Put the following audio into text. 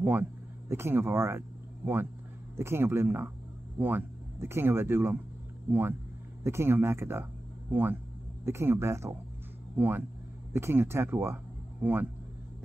1. The king of Arad, 1. The king of Libnah, 1. The king of Adullam, 1. The king of Makkedah, 1. The king of Bethel, 1. The king of Tappuah, 1.